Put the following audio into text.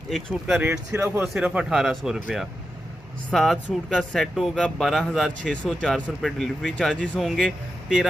एक सूट का रेट सिर्फ और सिर्फ 1800 रुपया। 7 सूट का सेट होगा 12,600, 400 रुपये डिलीवरी चार्जेस होंगे। 13।